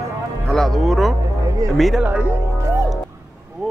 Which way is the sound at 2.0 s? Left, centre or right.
Right.